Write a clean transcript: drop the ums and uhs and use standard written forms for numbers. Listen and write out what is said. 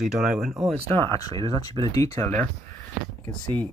Done out. And oh, it's not actually. There's actually a bit of detail there. You can see.